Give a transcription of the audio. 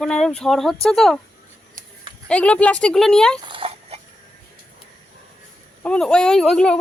এখন আরো ঝড় হচ্ছে তো, এগুলো প্লাস্টিকগুলো নিয়ে আয়। ওইগুলো।